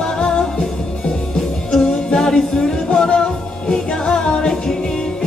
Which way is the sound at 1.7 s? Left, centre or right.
Left.